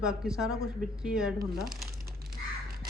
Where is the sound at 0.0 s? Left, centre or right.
Centre.